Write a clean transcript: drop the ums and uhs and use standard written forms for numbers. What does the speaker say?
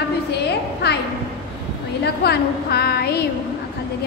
આપ્યું છે 5. અહીં લખવાનું 5. આ ખાલી જગ્યા.